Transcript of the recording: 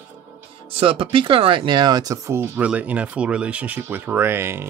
So Papico right now, it's a full in a full relationship with Ray.